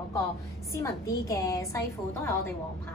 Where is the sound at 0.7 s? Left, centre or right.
Centre.